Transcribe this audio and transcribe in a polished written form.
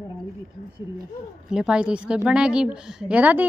लिपाई तो इसके बनेगी। ये दादी।